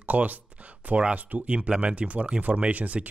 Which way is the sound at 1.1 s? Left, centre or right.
Right.